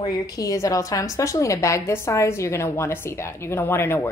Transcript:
Where your key is at all times, especially in a bag this size, you're gonna wanna see that. You're gonna wanna know where.